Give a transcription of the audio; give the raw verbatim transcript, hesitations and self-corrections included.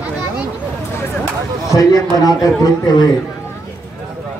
संयम बनाकर खेलते हुए।